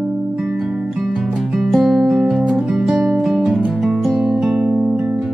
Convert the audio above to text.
(no speech)